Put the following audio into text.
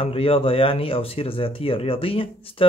عن رياضة يعني أو سيرة ذاتية رياضية.